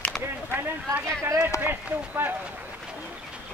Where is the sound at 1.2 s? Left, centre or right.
Right.